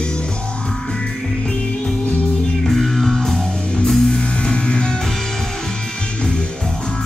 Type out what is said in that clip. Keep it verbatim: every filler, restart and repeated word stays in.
(no speech)